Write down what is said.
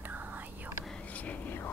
Gennaio.